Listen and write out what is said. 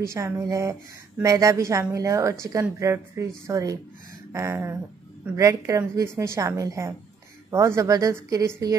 भी शामिल है, मैदा भी शामिल है और chicken bread crumbs भी इसमें शामिल है। बहुत ज़बरदस्त क्रिस्पी।